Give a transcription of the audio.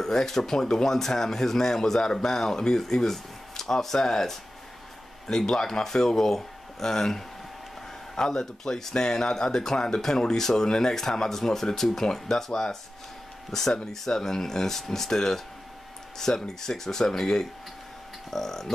Extra point the one time, and his man was out of bounds. He was offsides, and he blocked my field goal. And I let the play stand. I declined the penalty, so the next time I just went for the 2-point. That's why it's the 77 instead of 76 or 78.